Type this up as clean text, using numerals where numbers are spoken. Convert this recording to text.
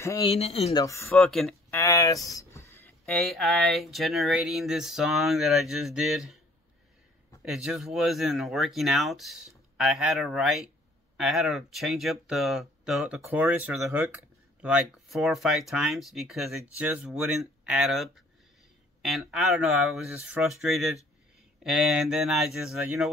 Pain in the fucking ass. AI generating this song that I just did. It just wasn't working out. I had to change up the chorus or the hook like 4 or 5 times because it just wouldn't add up. And I don't know, I was just frustrated. And then I just like, you know